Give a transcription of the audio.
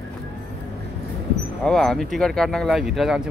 अब हामी टिकट काट्नको लागि भित्र जान्छौँ।